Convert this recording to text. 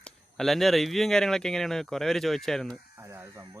അല്ല, എന്റെ റിവ്യൂവും കാര്യങ്ങളൊക്കെ എങ്ങനെയാണ്? കുറേ പേര് ചോദിച്ചായിരുന്നു. അല്ല, അത് സംഭവം.